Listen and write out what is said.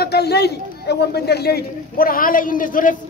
Caggal leydi e wonɓe nder leydi, mboɗo haala inde jeunesse.